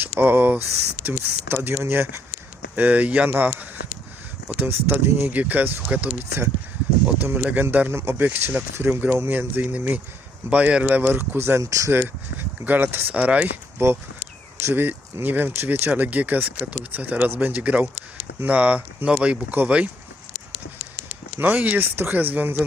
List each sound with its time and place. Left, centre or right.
0.2 s speech: right
2.7 s speech: centre
5.4 s speech: right
10.8 s speech: right
11.6 s speech: right
11.9 s speech: right
13.7 s speech: right
21.3 s speech: right